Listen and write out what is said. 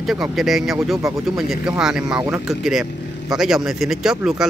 Chớp ngọc trai đen nha cô chú. Và cô chú mình nhìn cái hoa này màu của nó cực kỳ đẹp. Và cái dòng này thì nó chớp luôn cả.